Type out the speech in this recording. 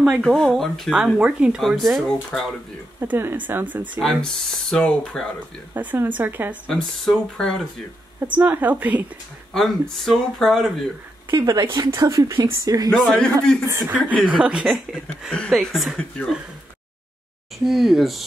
My goal. I'm kidding. I'm working towards it. I'm so proud of you. That didn't sound sincere. I'm so proud of you. That sounded sarcastic. I'm so proud of you. That's not helping. I'm so proud of you. Okay, but I can't tell if you're being serious. No, I am being serious. Okay. Thanks. You're welcome. She is.